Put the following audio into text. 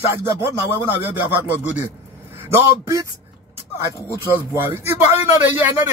Charge the board now when I wear Biafra cloth go there. They'll beat. I could trust Buhari. If Buhari not a year, not.